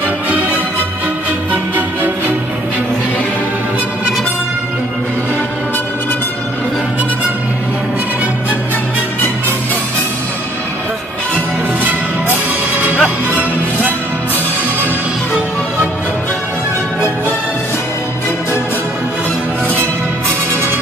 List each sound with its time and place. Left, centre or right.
1.5 s music: right
12.7 s music: right